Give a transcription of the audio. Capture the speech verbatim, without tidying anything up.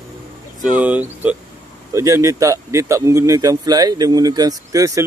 So Tok, Tok Jam dia tak dia tak menggunakan fly, dia menggunakan keseluruhan.